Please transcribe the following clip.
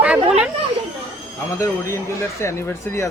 হ্যাঁ, বলুন। আমাদের ওরিয়েন্ট জুয়েলার্সে অ্যানিভার্সারি।